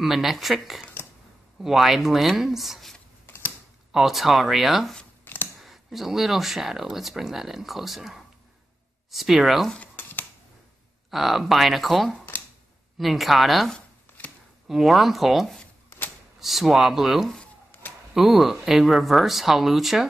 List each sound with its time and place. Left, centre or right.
0.0 s speech: centre
5.2 s a sound: left
5.6 s speech: centre
9.8 s a sound: left
11.1 s speech: centre
13.7 s chopping: centre
14.7 s speech: centre